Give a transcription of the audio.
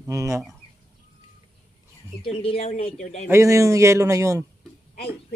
Nga. Itong dilaw na ito. Dahil Ayun na yung yellow na yun. Ay,